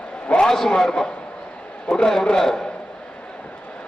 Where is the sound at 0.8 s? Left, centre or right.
Centre.